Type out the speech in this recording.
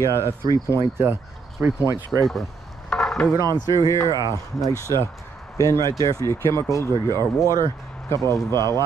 A three-point scraper. Moving on through here, nice bin right there for your chemicals or your water. A couple of